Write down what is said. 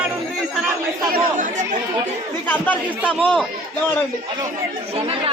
ఇస్తాము, ఇస్తాము, మీకు అందరికి ఇస్తాము. లేవాడండి.